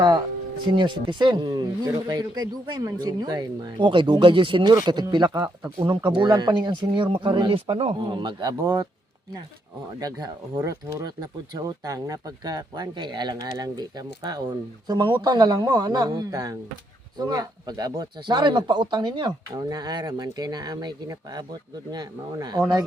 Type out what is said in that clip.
Senior citizen. Pero kay Pero kay dugay man, senyor. Dugay man. Okay, dugay yung senior kay tag pila ka tag 6 ka bulan pa ning ang senior maka-release pa, no. Oh, mag-abot. Na. Oh, dagha hurot-hurot na pud sa utang na pagka kuan kay alang-alang di ka mukaon. So mangutang na lang mo, ana. Utang. So nga, pag-abot sa naray magpautang ninyo. Oh, naara man kay naa may ginapaabot gud nga mao na. O na.